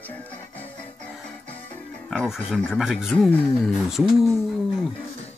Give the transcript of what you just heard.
Now for some dramatic zooms. Ooh.